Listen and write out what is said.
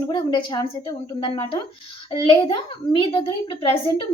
కూడా ఉండే ఛాన్స్ అయితే ఉంటుందన్నమాట. లేదా మీ దగ్గర ఇప్పుడు ప్రెజెంట్.